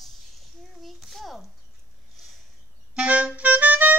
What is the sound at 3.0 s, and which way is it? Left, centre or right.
Clarinet, right.